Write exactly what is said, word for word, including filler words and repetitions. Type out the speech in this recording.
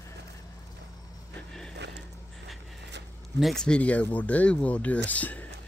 Next video we'll do, we'll just